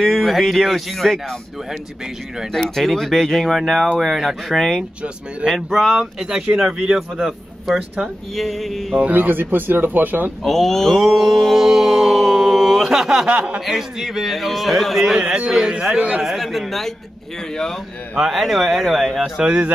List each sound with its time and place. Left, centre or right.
0.0 s a man's voice: centre
2.5 s a man's voice: centre
6.2 s a man's voice: centre
9.1 s speech: right
10.4 s speech: centre
11.0 s mantra: centre
13.3 s speech: right
13.7 s a man's voice: centre
15.1 s speech: centre
16.2 s a man's voice: centre
18.1 s a man's voice: centre
19.4 s speech: right